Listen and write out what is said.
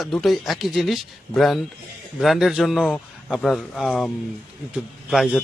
দুটোই একই জিনিস, ব্র্যান্ডের জন্য আপনার একটু প্রাইসের।